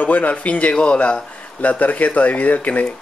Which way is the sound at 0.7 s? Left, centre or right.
Left.